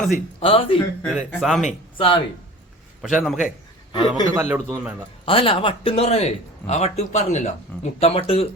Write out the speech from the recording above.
അതാണ് സീൻ. ഇത് സാമി. സാമി. പക്ഷെ നമുക്ക് തല്ലെടുത്തൊന്നും വേണ്ട. അതല്ല, ആ വട്ടെന്ന് പറഞ്ഞേ, ആ വട്ട് പറഞ്ഞല്ലോ, മുട്ടൻ വട്ട്.